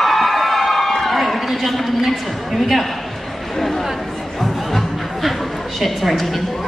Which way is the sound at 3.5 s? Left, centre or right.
Centre.